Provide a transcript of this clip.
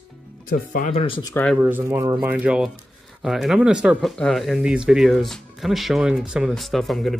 To 500 subscribers, and want to remind y'all, and I'm going to start in these videos kind of showing some of the stuff I'm going to